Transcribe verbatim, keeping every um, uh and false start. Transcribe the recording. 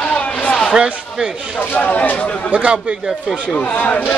Fresh fish. Look how big that fish is.